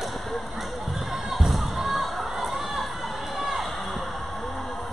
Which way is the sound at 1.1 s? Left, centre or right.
Centre.